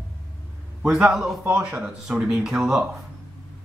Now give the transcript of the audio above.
Was that a little foreshadow to somebody being killed off?